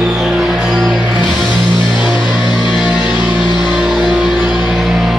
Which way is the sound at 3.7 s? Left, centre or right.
Centre.